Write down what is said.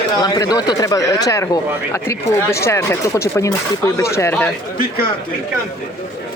Лампредотто треба чергу, а тріпу без черги. Хто хоче паніну з тріпою без черги? Piccante.